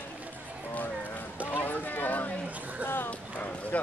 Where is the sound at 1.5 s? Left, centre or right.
Left.